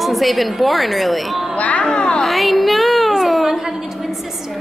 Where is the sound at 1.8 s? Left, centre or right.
Left.